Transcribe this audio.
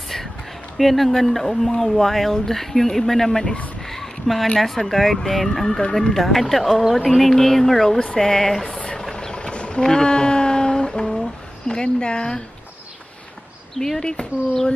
Yan, ang ganda oh, mga wild. Yung iba naman is mga nasa garden. Ang gaganda. Ito oh, tingnan niyo yung roses. Wow! Oh, ang ganda. Beautiful.